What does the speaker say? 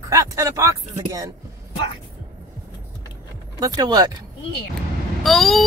Crap ton of boxes again. Box. Let's go look. Yeah. Oh.